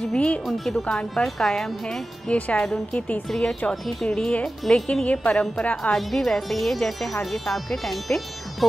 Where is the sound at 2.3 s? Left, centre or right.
Left.